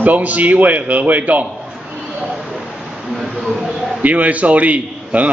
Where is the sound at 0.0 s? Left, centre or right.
Right.